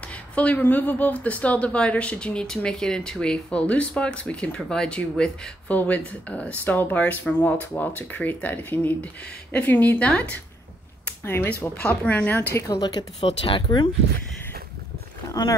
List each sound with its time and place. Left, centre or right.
0.1 s a woman's voice: centre
5.7 s speech: centre
11.1 s a sound: left
11.7 s speech: centre
12.8 s speech: left
15.4 s speech: left